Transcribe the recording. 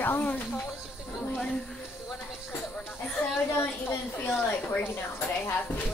On. I so don't even feel like working out, but I have to.